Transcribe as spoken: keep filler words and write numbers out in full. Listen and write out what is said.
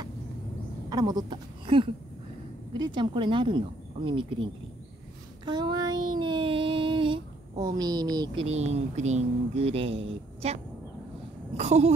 あら、戻った。グレーちゃんもこれなるの。お耳クリンクリン。かわいいね。お耳クリンクリングレーちゃん。かわ